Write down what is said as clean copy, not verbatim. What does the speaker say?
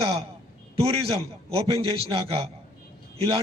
Tourism open చేసినాక ఇలా.